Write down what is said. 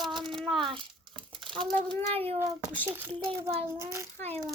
Hayvanlar. Abla bunlar bu şekilde yuvarlanan hayvan.